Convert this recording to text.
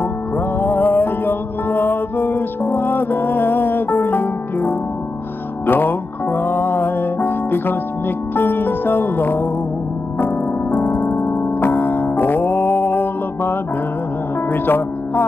Cry, young lovers, whatever you do. Don't cry because Mickey's alone. All of my memories are.